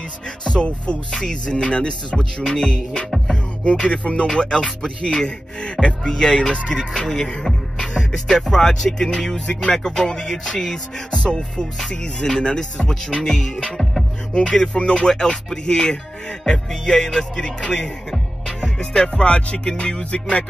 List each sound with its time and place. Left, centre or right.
0.5 s speech: left
1.1 s music: left
1.5 s speech: left
2.4 s music: centre
2.7 s speech: left
6.0 s music: left
7.1 s music: centre
7.8 s music: left
14.3 s speech: left
14.7 s music: left
16.4 s speech: left
18.6 s music: left
19.2 s speech: left